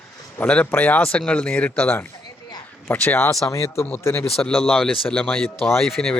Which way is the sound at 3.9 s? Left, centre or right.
Left.